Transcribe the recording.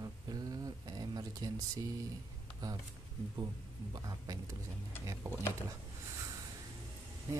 Emergency apa ini tulisannya ya, pokoknya itulah. Ini.